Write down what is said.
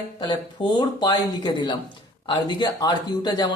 তাহলে 4 পাই লিখে দিলাম, আর এদিকে আর কিউটা যেমন।